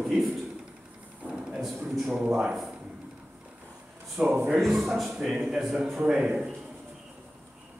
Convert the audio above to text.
Gift and spiritual life. So there is such thing as a prayer.